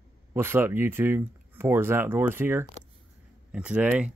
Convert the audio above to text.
What's up, YouTube? Pours Outdoors here, and today